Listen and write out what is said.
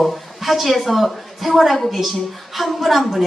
타지에서 생활하고 계신 한 분 한 분의.